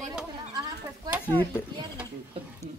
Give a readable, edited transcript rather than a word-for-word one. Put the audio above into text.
Ajá, pescuezo Sí, y pierna.